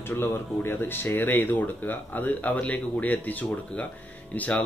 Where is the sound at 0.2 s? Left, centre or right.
Left.